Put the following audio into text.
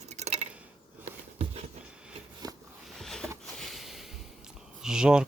Жарко.